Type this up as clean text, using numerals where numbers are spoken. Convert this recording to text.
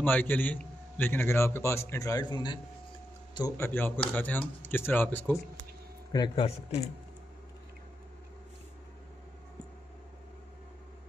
Mic के लिए, लेकिन अगर आपके पास एंड्रॉयड फ़ोन है तो अभी आपको दिखाते हैं हम किस तरह आप इसको कनेक्ट कर सकते हैं।